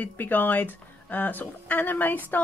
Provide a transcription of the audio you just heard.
Big-eyed, sort of anime style.